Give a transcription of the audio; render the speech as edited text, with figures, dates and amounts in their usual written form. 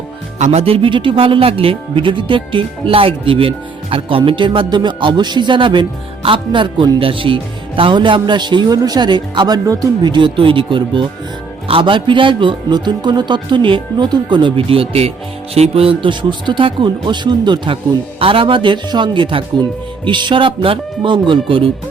আমাদের ভিডিওটি ভালো লাগলে ভিডিওটিতে একটি লাইক দিবেন আর কমেন্টের মাধ্যমে অবশ্যই জানাবেন আপনার কোন রাশি, তাহলে আমরা সেই অনুসারে আবার নতুন ভিডিও তৈরি করব। আবার ফিরে আসবো নতুন কোনো তথ্য নিয়ে নতুন কোনো ভিডিওতে। সেই পর্যন্ত সুস্থ থাকুন ও সুন্দর থাকুন আর আমাদের সঙ্গে থাকুন। ঈশ্বর আপনার মঙ্গল করুক।